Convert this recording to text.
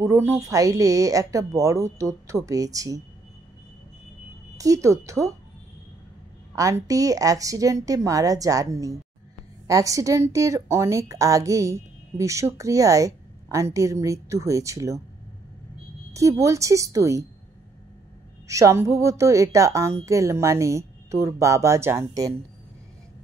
পুরনো ফাইলে একটা বড় তথ্য পেয়েছি। কি তথ্য? আন্টি অ্যাক্সিডেন্টে মারা যাননি। অ্যাক্সিডেন্টের অনেক আগেই বিষক্রিয়ায় আন্টির মৃত্যু হয়েছিল। কি বলছিস তুই? সম্ভবত এটা আঙ্কেল মানে তোর বাবা জানতেন।